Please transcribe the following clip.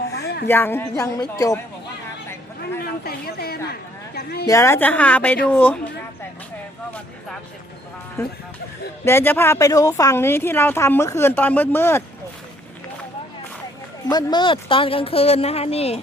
ยังไม่จบ งานแต่งเอสเอ็นอ่ะจะให้ เดี๋ยวเราจะพาไปดู เดี๋ยวจะพาไปดูฝั่งนี้ที่เราทำเมื่อคืนตอนมืดมืดมืดมืดๆตอนกลางคืนนะคะนี่